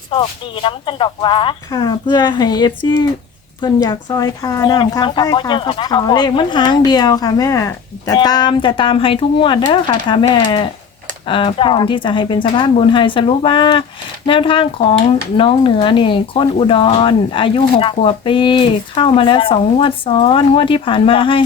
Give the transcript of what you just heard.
โชคดีน้ำสันดอกหว้า ค่ะ เพื่อให้ FC เพิ่นอยากซอยค่าน้ำค่าไฟค่ากับเขาวเลขมันหางเดียวค่ะแม่ จะตามให้ทุกงวดเด้อค่ะ ถ้าแม่ พร้อมที่จะให้เป็นสะพานบุญให้สรุปว่า แนวทางของน้องเหนือนี่คนอุดร อายุ6 ขวบปี เข้ามาแล้วสองงวดซ้อน งวดที่ผ่านมาให้